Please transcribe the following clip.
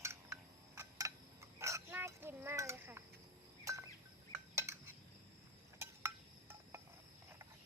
น่ากินมากเลยค่ะ